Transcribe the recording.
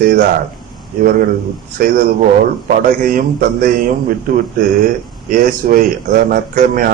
செய்தார். இவர்கள் செய்தது போல் படகையும் தந்தையையும் விட்டுவிட்டு இயேசுவை, அதாவது நற்கருணை.